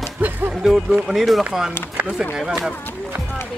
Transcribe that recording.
ดูวันนี้ดูละครรู้สึกไงบ้างครับ